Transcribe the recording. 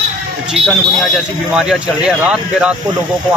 तो चिकनगुनिया जैसी बीमारियां चल रही है, रात बेरात को लोगों को।